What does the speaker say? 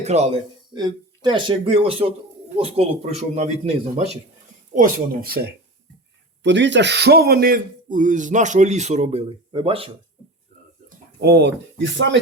Крали. Теж, якби ось от осколок пройшов навіть низом, бачиш? Ось воно все. Подивіться, що вони з нашого лісу робили. Ви бачили? От. І саме